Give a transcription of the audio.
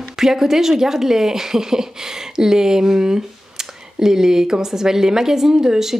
Puis à côté, je garde les comment ça s'appelle, les magazines de chez